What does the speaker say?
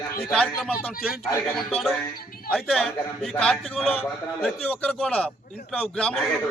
ఈ కార్యక్రమాలు తను చేయించుకుంటూ ఉంటాడు. అయితే ఈ కార్తీకంలో ప్రతి ఒక్కరు కూడా ఇంట్లో గ్రామంలో.